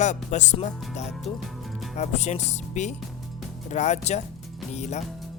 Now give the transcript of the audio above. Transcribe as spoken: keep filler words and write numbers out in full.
ಭಸ್ಮ ಧಾತು, options B ರಾಜ ನೀಲ.